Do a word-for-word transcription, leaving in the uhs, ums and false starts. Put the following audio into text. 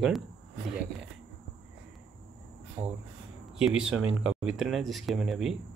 दिया गया है। और ये विश्व में इनका वितरण है जिसके मैंने अभी।